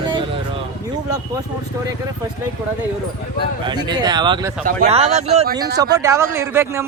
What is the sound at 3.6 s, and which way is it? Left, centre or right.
Speech, centre.